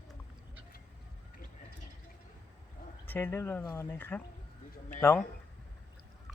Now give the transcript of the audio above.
เชิญรูปหล่อๆหน่อยครับ หลง